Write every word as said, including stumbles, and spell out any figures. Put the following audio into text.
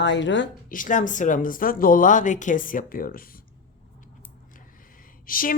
Ayrı işlem sıramızda dola ve kes yapıyoruz. Şimdi.